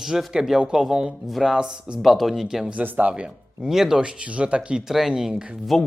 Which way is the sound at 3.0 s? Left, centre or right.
Right.